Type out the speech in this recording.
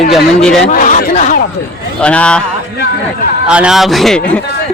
ગયા મંદિરે. અને આ ભાઈ.